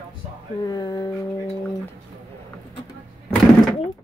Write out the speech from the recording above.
And oh.